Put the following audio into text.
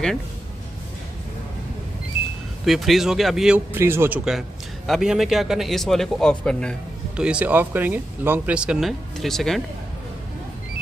तो ये फ्रीज़ हो गया। अभी ये फ्रीज़ हो चुका है। अभी हमें क्या करना है, इस वाले को ऑफ करना है। तो इसे ऑफ करेंगे, लॉन्ग प्रेस करना है 3 सेकेंड।